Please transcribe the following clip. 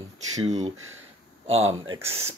To expand.